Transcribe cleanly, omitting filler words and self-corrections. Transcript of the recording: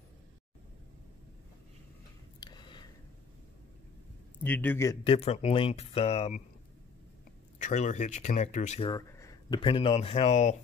You do get different length trailer hitch connectors here, depending on how